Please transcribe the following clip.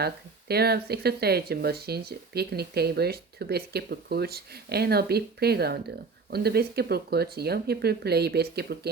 There are exercise machines, picnic tables, two basketball courts, and a big playground. On the basketball courts, young people play basketball.